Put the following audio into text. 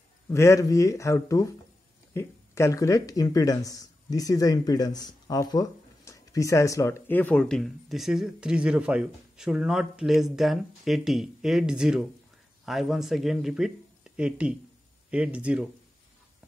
Where we have to calculate impedance. This is the impedance of a PCI slot A14. This is 305, should not less than 80, 80. I once again repeat 80, 80.